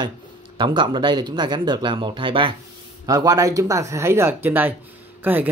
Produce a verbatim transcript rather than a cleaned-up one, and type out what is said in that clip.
Tổng cộng là đây là chúng ta gắn được là một hai ba. Rồi qua đây chúng ta sẽ thấy được trên đây có thể.